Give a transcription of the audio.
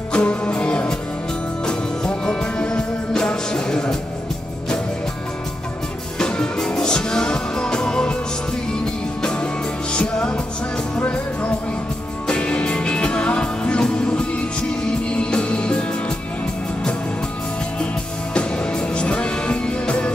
Mia, fuoco della sera. Siamo destini, siamo sempre noi, ma più vicini, stretti.